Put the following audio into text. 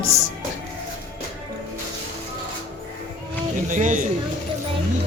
என்னைக்கு?